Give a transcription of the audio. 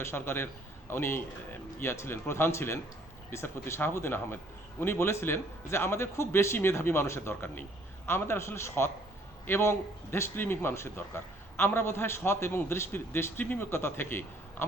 সরকারের উনি ছিলেন, প্রধান ছিলেন, বিচারপতি শাহাবুদ্দিন আহমেদ, উনি বলেছিলেন যে আমাদের খুব বেশি মেধাবী মানুষের দরকার নেই, আমাদের আসলে সৎ এবং দেশপ্রেমিক মানুষের দরকার। আমরা বোধহয় সৎ এবং দেশপ্রেমিকতা থেকে।